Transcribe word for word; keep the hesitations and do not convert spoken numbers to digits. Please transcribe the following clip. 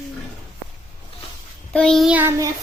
તો અહીંયા અમે.